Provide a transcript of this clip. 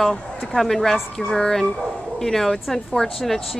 To come and rescue her, and you know, it's unfortunate she